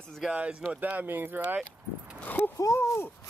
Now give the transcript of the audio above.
Guys, you know what that means, right? Woo-hoo!